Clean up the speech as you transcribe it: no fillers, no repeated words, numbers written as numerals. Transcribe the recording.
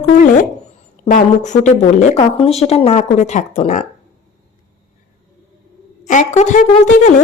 করলে বা মুখ ফুটে বললে কখনো সেটা না করে থাকতো না। এক কথায় বলতে গেলে।